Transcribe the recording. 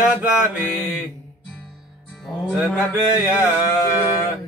By me. My beer.